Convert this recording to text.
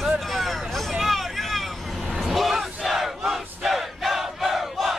Motivated, but okay. Worcester, Worcester, number one.